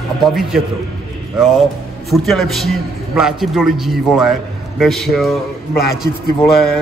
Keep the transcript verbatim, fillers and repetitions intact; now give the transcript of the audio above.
A baví tě to, jo. Furt je lepší mlátit do lidí, vole, než uh, mlátit ty vole.